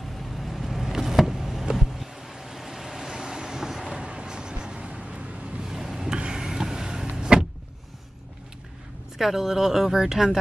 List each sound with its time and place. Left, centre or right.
0.0 s vehicle: centre
4.0 s vehicle: right
5.6 s a sound: centre
6.1 s vehicle: centre
7.2 s power windows: centre
9.2 s speech: centre